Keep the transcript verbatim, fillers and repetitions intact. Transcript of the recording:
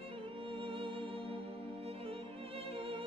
(no speech)